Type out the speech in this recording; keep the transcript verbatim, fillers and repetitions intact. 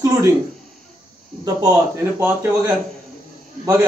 Excluding the path, यानी path के बगैर बगैर।